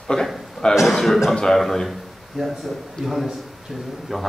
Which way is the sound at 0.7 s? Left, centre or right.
Centre.